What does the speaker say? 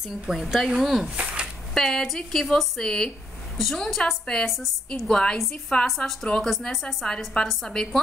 51 pede que você junte as peças iguais e faça as trocas necessárias para saber quantas